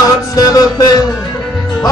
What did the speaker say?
Never fail.